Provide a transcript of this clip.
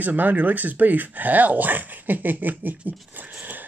He's a man who likes his beef. Hell.